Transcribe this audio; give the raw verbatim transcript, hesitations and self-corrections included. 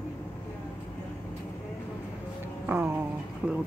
Oh, little.